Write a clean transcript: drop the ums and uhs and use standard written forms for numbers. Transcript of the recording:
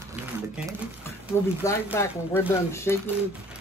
I mean, the candy. We'll be right back when we're done shaking.